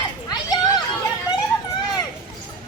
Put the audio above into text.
ஐயோ, எவ்வளவு.